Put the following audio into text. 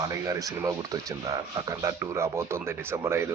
బాలయ్య గారి సినిమా గుర్తొచ్చిందా? అఖండ 2 రాబోతుంది డిసెంబర్ 5.